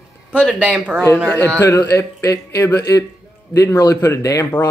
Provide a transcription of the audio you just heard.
Put a damper on our night. It didn't really put a damper on.